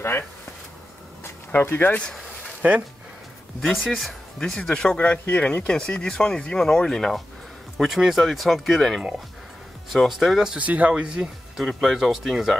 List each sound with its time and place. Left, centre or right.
1.2 s a sound: left
2.6 s speech: right
3.7 s speech: centre
4.6 s speech: centre
10.6 s speech: right
11.5 s speech: centre